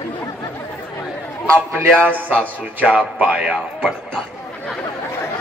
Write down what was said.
आपल्या सासूच्या पाया पडतात.